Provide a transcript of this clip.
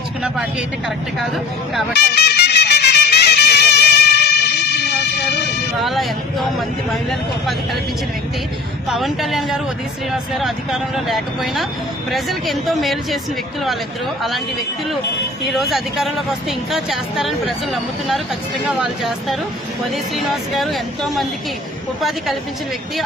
తెచ్చుకున్న పార్టీ అయితే కరెక్ట్ కాదు. కాబట్టి ఉదయ్ శ్రీనివాస్ గారు ఇవాళ ఎంతో మంది మహిళలకు ఉపాధి కల్పించిన వ్యక్తి. పవన్ కళ్యాణ్ గారు, ఉదయ్ శ్రీనివాస్ గారు అధికారంలో లేకపోయినా ప్రజలకు ఎంతో మేలు చేసిన వ్యక్తులు వాళ్ళిద్దరూ. అలాంటి వ్యక్తులు ఈ రోజు అధికారంలోకి వస్తే ఇంకా చేస్తారని ప్రజలు నమ్ముతున్నారు. ఖచ్చితంగా వాళ్ళు చేస్తారు. ఉదయ్ శ్రీనివాస్ గారు ఎంతో మందికి ఉపాధి కల్పించిన వ్యక్తి.